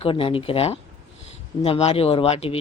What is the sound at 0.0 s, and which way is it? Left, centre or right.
Speech, left.